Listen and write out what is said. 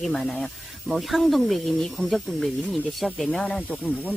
많아요. 뭐 향동백이니 공작동백이니 이제 시작되면 조금 묵은.